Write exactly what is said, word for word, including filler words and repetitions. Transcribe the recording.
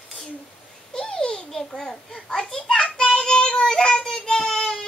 いいでご落ちちゃったでござるね。